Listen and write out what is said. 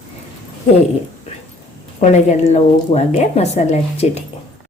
ಹೀಗೆ ಒಳಗೆಲ್ಲ ಹೋಗುವಾಗೆ ಮಸಾಲೆ ಹಚ್ಚಿಡಿ.